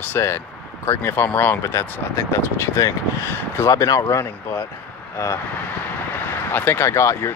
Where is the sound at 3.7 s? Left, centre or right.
Left.